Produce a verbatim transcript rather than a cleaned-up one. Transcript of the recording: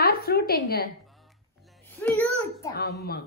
Star fruit எங்க? Fruit. ஆமா.